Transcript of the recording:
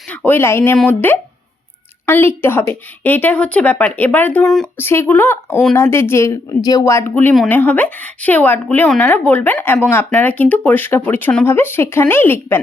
ওই লাইনের মধ্যে লিখতে হবে। এইটাই হচ্ছে ব্যাপার। এবার ধরুন সেগুলো ওনাদের যে যে ওয়ার্ডগুলি মনে হবে সেই ওয়ার্ডগুলি ওনারা বলবেন এবং আপনারা কিন্তু পরিষ্কার পরিচ্ছন্নভাবে সেখানেই লিখবেন।